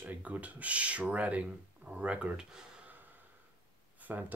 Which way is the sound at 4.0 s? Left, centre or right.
Right.